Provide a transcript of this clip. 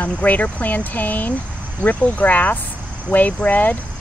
Greater plantain, ripple grass, waybread,